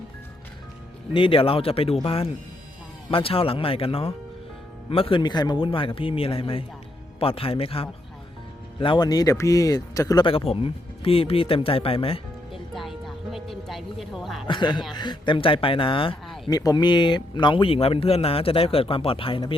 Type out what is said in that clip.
นี่เดี๋ยวเราจะไปดูบ้าน ใช่ บ้านเช่าหลังใหม่กันเนาะ เมื่อคืนมีใครมาวุ่นวายกับพี่มีอะไรไหม จ้ะ ปลอดภัยไหมครับ ปลอดภัย แล้ววันนี้เดี๋ยวพี่จะขึ้นรถไปกับผม พี่เต็มใจไปไหม เต็มใจจ้ะไม่เต็มใจพี่จะโทรหาทำไมอ่ะ เต็มใจไปนะ ใช่ ผมมีน้องผู้หญิงมาเป็นเพื่อนนะ จะได้เกิดความปลอดภัยนะพี่